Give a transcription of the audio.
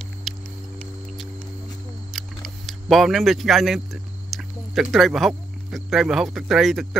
ប៉មហ្នឹងវាឆ្ងាញ់នឹងទឹកត្រីប្រហុកទឹកត្រីប្រហុកទឹកត្រីទឹក។